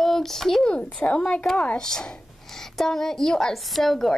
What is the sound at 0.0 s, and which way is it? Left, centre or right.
Speech, centre.